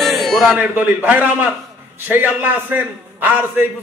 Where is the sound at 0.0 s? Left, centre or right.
Centre.